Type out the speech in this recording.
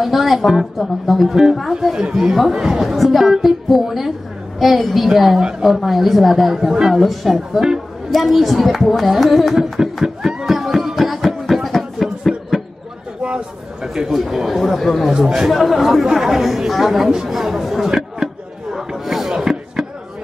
Non è morto, non vi preoccupate, è vivo. Si chiama Peppone e vive ormai all'isola d'Elba, fa lo chef. Gli amici di Peppone vogliamo dedicare anche a lui questa canzone. Perché ora pronodo. Amen.